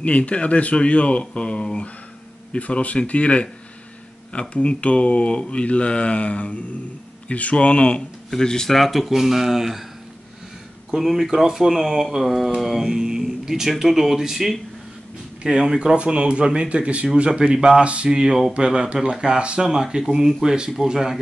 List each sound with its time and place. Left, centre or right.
0.0 s speech: left
8.3 s speech: centre
10.9 s speech: centre
15.6 s speech: centre